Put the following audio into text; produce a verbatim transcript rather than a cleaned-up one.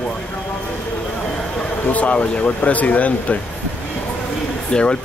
Tú sabes, llegó el presidente. Llegó el